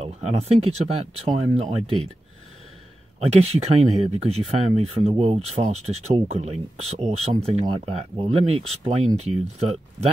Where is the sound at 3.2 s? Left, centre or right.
Right.